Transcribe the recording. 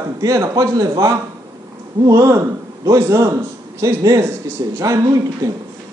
Inteira pode levar um ano, 2 anos, 6 meses que seja, já é muito tempo.